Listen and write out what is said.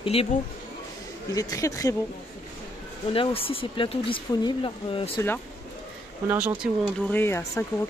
Il est beau. Il est très très beau. On a aussi ces plateaux disponibles, ceux-là, en argenté ou en doré à 5,99